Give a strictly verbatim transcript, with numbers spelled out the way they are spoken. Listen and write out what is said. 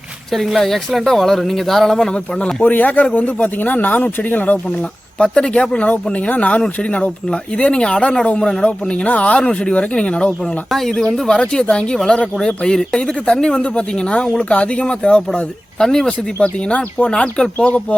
சரிங்களா? எக்ஸலண்ட்டாக வளரும். நீங்கள் தாராளமாக நம்ம பண்ணலாம். ஒரு ஏக்கருக்கு வந்து பார்த்தீங்கன்னா நானூறு செடிகள் நடவு பண்ணலாம். பத்தடி கேப்பில் நடவு பண்ணீங்கன்னா நானூறு செடி நடவு பண்ணலாம். இதே நீங்கள் அடர் நடவு முறை நடவு பண்ணீங்கன்னா ஆறுநூறு செடி வரைக்கும் நீங்கள் நடவு பண்ணலாம். இது வந்து வறட்சியை தாங்கி வளரக்கூடிய பயிர். இதுக்கு தண்ணி வந்து பார்த்தீங்கன்னா உங்களுக்கு அதிகமாக தேவைப்படாது. தண்ணி வசதி பார்த்தீங்கன்னா இப்போ நாட்கள் போக போக.